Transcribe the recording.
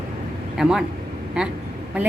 แอลมอนนะมัน